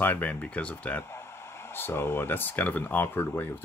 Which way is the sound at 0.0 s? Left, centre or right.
Left.